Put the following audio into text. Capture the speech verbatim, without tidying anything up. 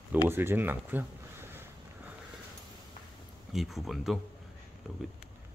녹슬지는 않고요. 이 부분도 여기.